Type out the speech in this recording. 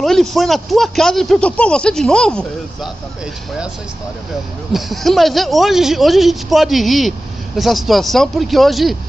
Ele foi na tua casa e perguntou, pô, você de novo? Exatamente, foi essa a história mesmo, viu? Mas hoje a gente pode rir dessa situação, porque hoje